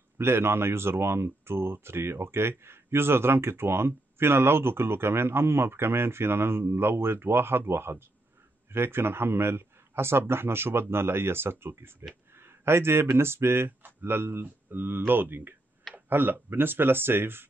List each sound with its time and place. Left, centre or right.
0.2 s speech: right